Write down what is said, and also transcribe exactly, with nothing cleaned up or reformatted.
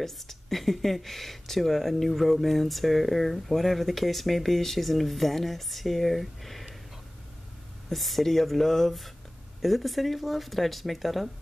To a, a new romance or, or whatever the case may be. She's in Venice here. The city of love. Is it the city of love? Did I just make that up?